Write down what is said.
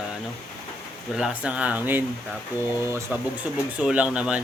Ano, lakas ng hangin. Tapos pabugso-bugso lang naman.